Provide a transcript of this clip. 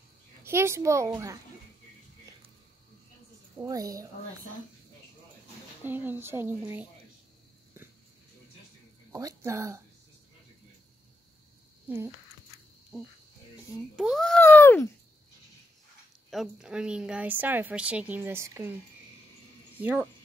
Here's what will happen. Wait, I'm going to show you my... What the? Boom! Oh, I mean, guys, sorry for shaking the screen. You're.